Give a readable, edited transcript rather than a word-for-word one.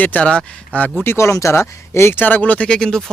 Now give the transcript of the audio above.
চারা, গুটি কলম চারা, এই চারাগুলো থেকে কিন্তু।